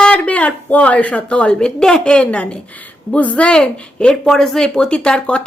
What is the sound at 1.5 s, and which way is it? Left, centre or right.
Speech, centre.